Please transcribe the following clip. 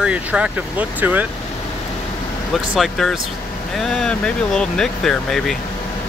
Very attractive look to it. Looks like there's maybe a little nick there, maybe.